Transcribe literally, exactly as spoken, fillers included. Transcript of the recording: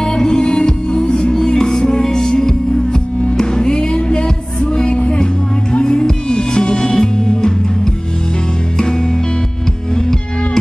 Blues, blue suede shoes, and a sweet thing like you to do.